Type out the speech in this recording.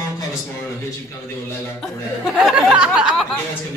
Phone call this morning. I heard you're gonna do a leg art. The girls can.